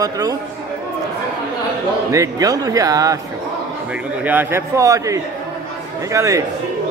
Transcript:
Contra o Negão do Riacho. O Negão do Riacho é forte, hein? Hein, galera?